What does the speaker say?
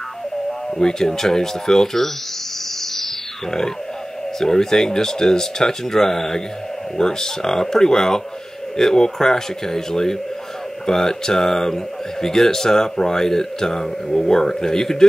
We can change the filter. Okay, so everything just is touch and drag. It works pretty well. It will crash occasionally, but if you get it set up right, it will work. Now you can do